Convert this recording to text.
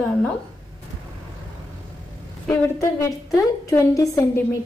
കാണണം. ഇവിടുത്തെ width 20 cm.